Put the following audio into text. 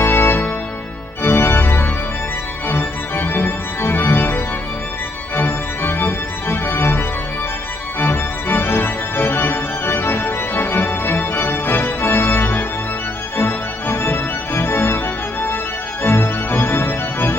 (no speech)